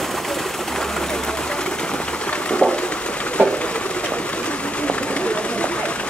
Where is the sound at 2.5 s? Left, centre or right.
Centre.